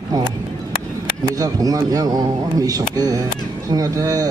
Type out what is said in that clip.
Mija pongman iango mesoke chingade.